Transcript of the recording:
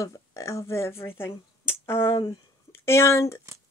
Of everything. And